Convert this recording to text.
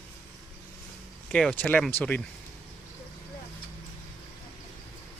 แก้วแชล่มสุรินทร์